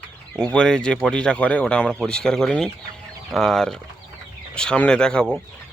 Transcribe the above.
উপরে যে পটিটা করে ওটা আমরা পরিষ্কার করে নিই, আর সামনে দেখাবো।